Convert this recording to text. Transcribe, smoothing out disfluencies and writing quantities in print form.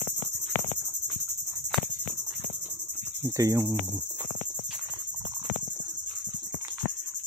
Ito yung